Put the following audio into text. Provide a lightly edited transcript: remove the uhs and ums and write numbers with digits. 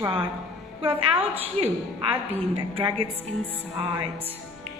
Without you, I'd be in the dragons inside.